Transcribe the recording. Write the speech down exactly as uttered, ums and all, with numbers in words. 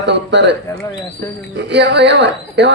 ಉತ್ತರ. ಯಾವ ಯಾವ ಯಾವ.